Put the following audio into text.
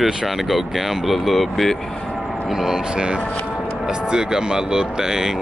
Just trying to go gamble a little bit. You know what I'm saying? I still got my little thing.